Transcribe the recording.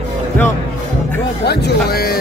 No. No, Pancho.